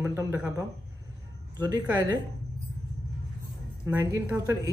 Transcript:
Momentum দেখা পাম। যদি কাইলৈ 19,000।